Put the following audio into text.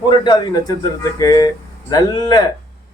பூரட்டாதி நட்சத்திரத்துக்கு நல்ல